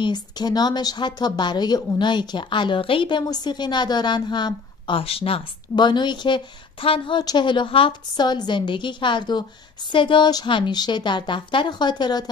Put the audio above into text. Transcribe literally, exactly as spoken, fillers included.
است که نامش حتی برای اونایی که علاقه‌ای به موسیقی ندارن هم آشناست. بانویی که تنها چهل و هفت سال زندگی کرد و صداش همیشه در دفتر خاطرات.